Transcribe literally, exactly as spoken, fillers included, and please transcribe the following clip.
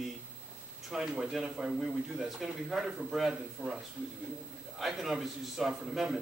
Trying to identify where we do that. It's gonna be harder for Brad than for us. We- we- I can obviously just offer an amendment.